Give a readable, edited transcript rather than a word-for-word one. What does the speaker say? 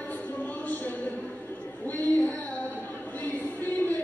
Promotion, we have the female.